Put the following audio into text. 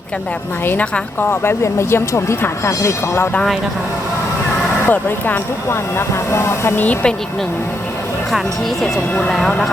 กันแบบไหนนะคะ ก็แวะเวียนมาเยี่ยมชมที่ฐานการผลิตของเราได้นะคะ เปิดบริการทุกวันนะคะ ก็คันนี้เป็นอีกหนึ่ง คันที่เสร็จสมบูรณ์แล้วนะคะ